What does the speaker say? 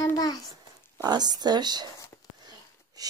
Bas. Bastır.